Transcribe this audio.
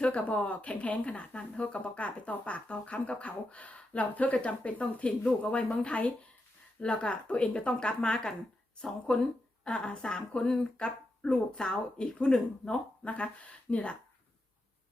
ธอก็บ่แข็งแรงขนาดนั้น เธอก็บ่กล้าไปต่อปากต่อคำกับเขา แล้วเธอก็จำเป็นต้องทิ้งลูกเอาไว้เมืองไทย แล้วก็ตัวเองก็ต้องกลับมากันสองคน สามคนกับลูกสาวอีกผู้หนึ่งเนาะนะคะ นี่แหละ